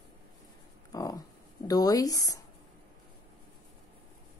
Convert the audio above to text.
Ó, 2.